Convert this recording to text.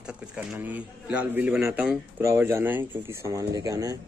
कुछ करना नहीं है फिलहाल, बिल बनाता हूँ, कुरावर जाना है क्योंकि सामान लेके आना है।